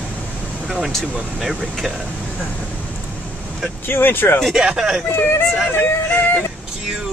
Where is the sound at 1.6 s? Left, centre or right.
Centre.